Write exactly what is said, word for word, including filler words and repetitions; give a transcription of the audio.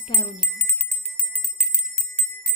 Spełnia.